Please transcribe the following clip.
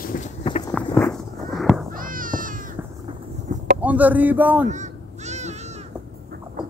On the rebound.